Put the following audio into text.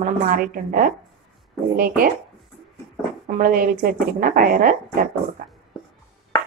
മണം മാറിയിട്ടുണ്ട്. ഇതിലേക്ക് നമ്മൾ വേവിച്ച് വെച്ചിരിക്കുന്ന പയറ് ചേർത്ത് കൊടുക്കാം.